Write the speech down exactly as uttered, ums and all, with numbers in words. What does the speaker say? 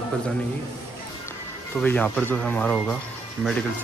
पर जाने की। तो भाई यहाँ पर जो है हमारा होगा मेडिकल।